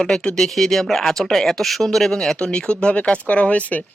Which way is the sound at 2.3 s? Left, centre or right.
Centre.